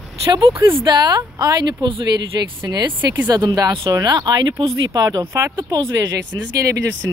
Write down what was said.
Çabuk hızda aynı pozu vereceksiniz. 8 adımdan sonra aynı pozu değil, pardon, farklı poz vereceksiniz. Gelebilirsiniz.